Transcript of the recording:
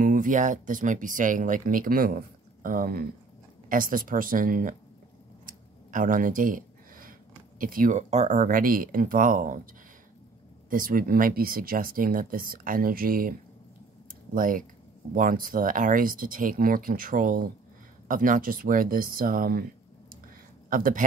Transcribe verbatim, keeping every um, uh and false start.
Move yet, this might be saying, like, make a move. Um, ask this person out on a date. If you are already involved, this would might be suggesting that this energy, like, wants the Aries to take more control of not just where this, um, of the